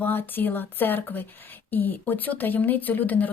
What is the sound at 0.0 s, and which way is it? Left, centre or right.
A woman's voice, left.